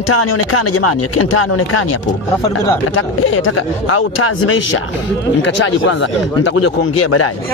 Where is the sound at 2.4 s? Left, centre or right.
Centre.